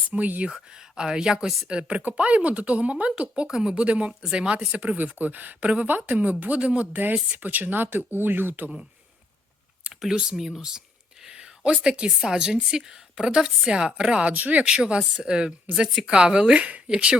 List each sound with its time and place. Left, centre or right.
0.1 s speech: right
0.5 s speech: centre
4.8 s speech: right
9.9 s speech: centre
14.3 s speech: right
14.7 s speech: centre